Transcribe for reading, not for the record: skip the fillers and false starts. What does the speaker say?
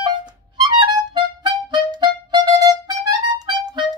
(no speech)